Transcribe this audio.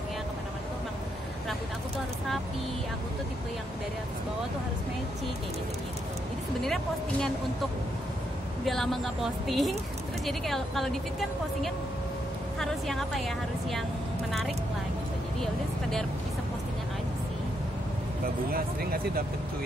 Kemana-mana tuh emang rambut aku tuh harus rapi, aku tuh tipe yang dari atas bawah tuh harus matching kayak gitu-gitu. Jadi sebenarnya postingan untuk udah lama nggak posting, terus jadi kayak kalau di feed kan postingan harus yang apa ya, harus yang menarik lah gitu. Jadi ya udah sekedar bisa postingan aja sih. Mbak Bunga sering nggak sih dapet?